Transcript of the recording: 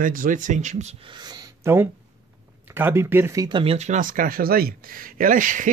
né? 18 centímetros. Então, cabem perfeitamente nas caixas aí. Ela é